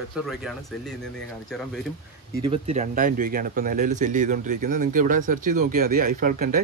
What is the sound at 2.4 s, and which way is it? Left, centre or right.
Speech, centre.